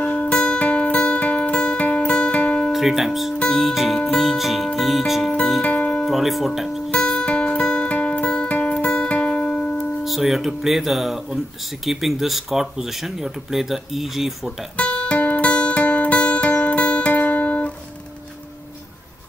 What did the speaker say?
Three times. E, G, E, G, E, G, E, probably four times. So you have to play the, keeping this chord position, you have to play the E, G four times.